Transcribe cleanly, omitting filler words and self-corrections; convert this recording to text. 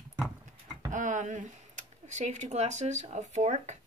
Safety glasses, a fork.